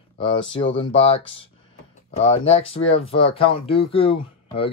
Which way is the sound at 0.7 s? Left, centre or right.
Left.